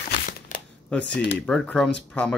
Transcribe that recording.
Let's see, breadcrumbs,